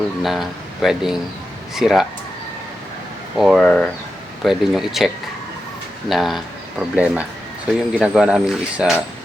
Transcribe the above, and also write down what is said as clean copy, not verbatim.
Na pwedeng sira or pwede nyong i-check na problema. So yung ginagawa namin is